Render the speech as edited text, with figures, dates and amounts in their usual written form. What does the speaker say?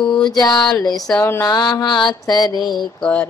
પૂજા લે સૌના હાથ રે.